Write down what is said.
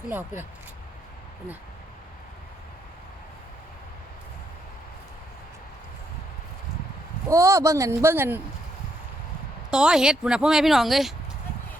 พี่น้องพี่น้อง พุ่นน่ะ โอ้เบิ่งกันเบิ่งกัน ตอเห็ดพุ่นน่ะพ่อแม่พี่น้องเอ้ย